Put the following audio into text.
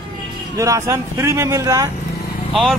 जो ration free में मिल रहा है। और।